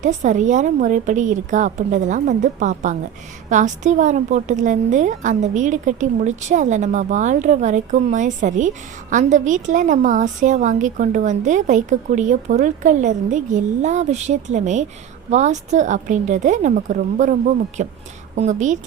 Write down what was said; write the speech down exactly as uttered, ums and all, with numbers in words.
சரியான முறைப்படி இருக்கா அப்படின்றதெல்லாம் வந்து பார்ப்பாங்க. அஸ்திவாரம் போட்டதுலேருந்து அந்த வீடு கட்டி முடித்து அதில் நம்ம வாழ்கிற வரைக்குமே சரி, அந்த வீட்டில் நம்ம ஆசையாக வாங்கி கொண்டு வந்து வைக்கக்கூடிய பொருட்கள்லேருந்து எல்லா விஷயத்துலையுமே வாஸ்து அப்படின்றது நமக்கு ரொம்ப ரொம்ப முக்கியம். உங்கள் வீட்டில்.